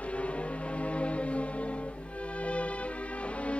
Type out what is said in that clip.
(no speech)